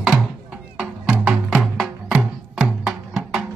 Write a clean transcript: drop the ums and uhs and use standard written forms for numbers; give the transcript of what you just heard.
(no speech)